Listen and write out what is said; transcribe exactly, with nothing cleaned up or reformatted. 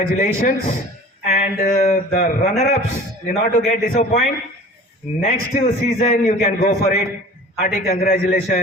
Congratulations. And uh, the runner-ups, you not to get disappointed. Next season you can go for it. Hearty congratulations.